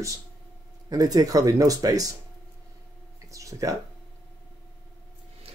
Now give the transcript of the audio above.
And they take hardly no space. It's just like that.